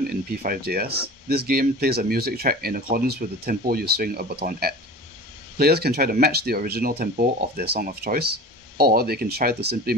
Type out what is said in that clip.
In P5JS, this game plays a music track in accordance with the tempo you swing a baton at. Players can try to match the original tempo of their song of choice, or they can try to simply